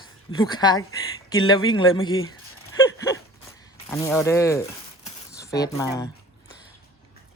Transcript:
ลูกค้ากินแล้ววิ่งเลยเมื่อกี้ อันนี้ออเดอร์เฟซมา